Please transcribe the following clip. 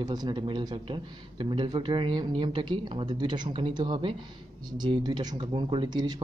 ফেলছেন এটা middle factor. তো মিডল ফ্যাক্টরের নিয়মটা কি, আমাদের দুইটা সংখ্যা নিতে হবে, যে দুইটা সংখ্যা গুণ করলে 30।